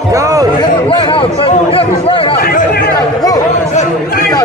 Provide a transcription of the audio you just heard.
Yo, this is Lighthouse, baby. This is Lighthouse. We got the.